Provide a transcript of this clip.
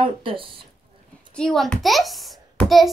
I want this. Do you want this, this,